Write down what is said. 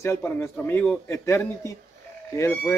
Para nuestro amigo Eternity, que él fue